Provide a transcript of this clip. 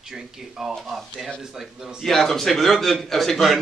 Drink it all up. They have this like little. Yeah, that's what I'm saying. But I'm saying, but